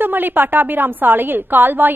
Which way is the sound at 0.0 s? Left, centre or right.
Right.